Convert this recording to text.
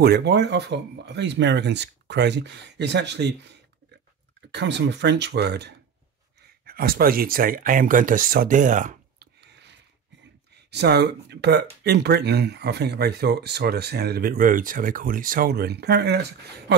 It. Why? I thought, are these Americans crazy? It's actually comes from a French word. I suppose you'd say, I am going to solder. So, but in Britain, I think they thought solder sounded a bit rude, so they called it soldering. Apparently that's, I